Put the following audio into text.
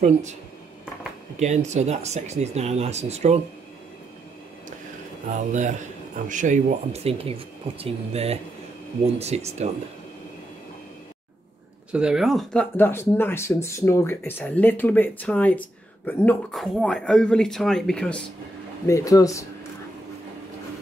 Front again, so that section is now nice and strong. I'll show you what I'm thinking of putting there once it's done. So there we are, that's nice and snug. It's a little bit tight, but not quite overly tight, because it does.